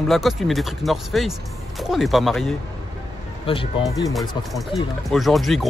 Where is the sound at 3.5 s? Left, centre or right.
Centre.